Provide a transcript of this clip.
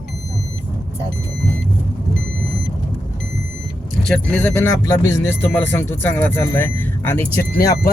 चालतंय. चटणीचा पण आपला बिझनेस तुम्हाला सांगतो चांगला चाललाय आणि चटणी आपण.